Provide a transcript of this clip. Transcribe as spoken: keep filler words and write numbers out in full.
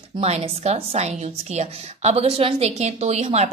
Minus का sign use किया। अब अगर स्टूडेंट्स देखें तो ये हमारे।